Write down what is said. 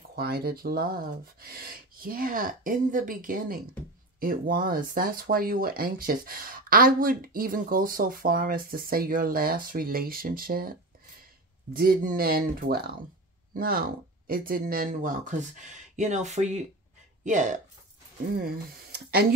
Unrequited love. Yeah, in the beginning, it was. That's why you were anxious. I would even go so far as to say your last relationship didn't end well. No, it didn't end well. Because, you know, for you, yeah. And